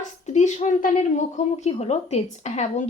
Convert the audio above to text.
স্ত্রী সন্তানের মুখোমুখি হলো তেজ। হ্যাঁ বন্ধু।